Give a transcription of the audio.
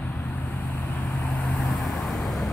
(no speech)